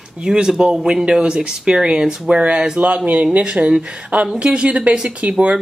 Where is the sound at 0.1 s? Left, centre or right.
Centre.